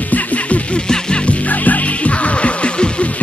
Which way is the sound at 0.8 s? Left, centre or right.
Left.